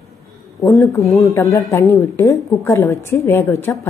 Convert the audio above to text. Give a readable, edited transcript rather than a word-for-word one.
1க்கு 3 டம்ளர் தண்ணி விட்டு குக்கரில் வச்சு வேக வச்சா.